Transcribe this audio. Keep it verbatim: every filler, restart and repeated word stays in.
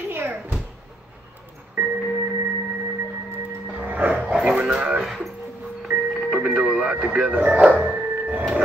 Here. You and I, we've been doing a lot together.